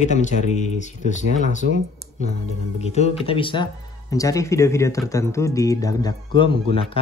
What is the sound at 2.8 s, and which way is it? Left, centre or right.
Speech, centre.